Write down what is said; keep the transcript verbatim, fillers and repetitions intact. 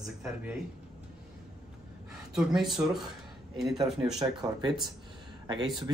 نزدیکتر بیایی. تکمه سرخ، اینی طرف نوشته carpet. اگه.